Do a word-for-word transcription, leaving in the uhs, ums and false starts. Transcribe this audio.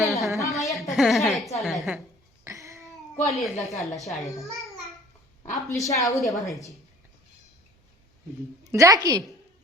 मामा एकटा शाळेत चाललाय, कॉलेजला चालला शाळेला. आपली शाळा उद्या भरायची. जा की.